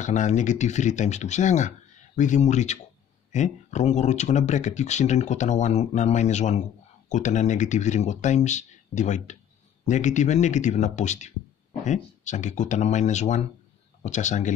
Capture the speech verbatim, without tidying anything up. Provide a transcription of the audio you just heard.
Na negative three times two. Saya nga widi murichiko. Eh, rongo rochiko na bracket iko sindren kota na one na minus one go. Kota na negative three go times divide. Negative and negative na positive. Eh, sangke kota na minus one, ocha sangke.